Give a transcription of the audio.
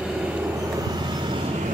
(no speech)